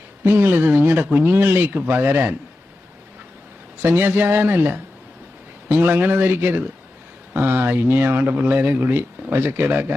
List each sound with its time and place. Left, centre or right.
0.3 s speech: right
3.8 s speech: right